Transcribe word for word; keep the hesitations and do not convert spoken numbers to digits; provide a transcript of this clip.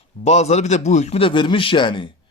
Bazıları bir de bu hükmü de vermiş yani.